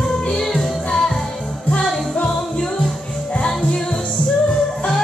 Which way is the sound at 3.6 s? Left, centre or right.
Left.